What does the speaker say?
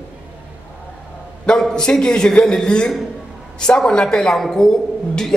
Donc, ce que je viens de lire, ça qu'on appelle en Nko,